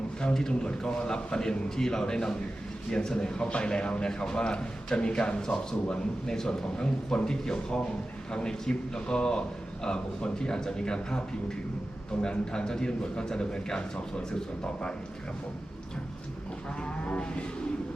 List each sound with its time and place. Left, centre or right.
0.3 s a man's voice: centre
16.8 s a man's voice: left